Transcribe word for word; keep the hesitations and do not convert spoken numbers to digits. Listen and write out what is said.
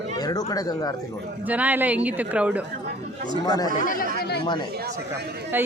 ಎರಡೂ ಕಡೆ ಗಂಗಾ ಆರತಿ ನೋಡಿ. ಜನ ಎಲ್ಲ ಹೆಂಗಿತ್ತು ಕ್ರೌಡು? ತುಂಬಾನೇ ತುಂಬಾನೇ.